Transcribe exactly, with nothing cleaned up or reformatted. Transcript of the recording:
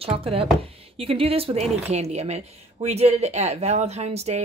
Chalk it up. You can do this with any candy. I mean, we did it at Valentine's Day.